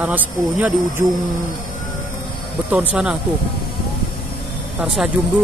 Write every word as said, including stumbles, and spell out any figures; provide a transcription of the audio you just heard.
Kanal sepuluh-nya di ujung beton sana tuh. Ntar saya zoom dulu.